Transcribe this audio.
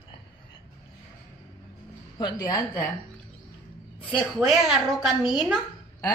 ¿Dónde anda? Se fue, agarró camino.